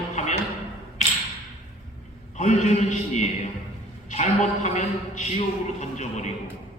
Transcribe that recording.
하면 벌 주는 신이에요. 잘못하면 지옥으로 던져버리고.